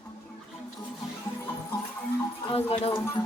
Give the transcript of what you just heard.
आवाज वाढव.